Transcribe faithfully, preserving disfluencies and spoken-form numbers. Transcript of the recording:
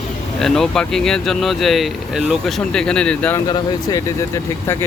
No পার্কিংয়ের জন্য যে লোকেশনটি এখানে নির্ধারণ করা হয়েছে, এটি যাতে ঠিক থাকে।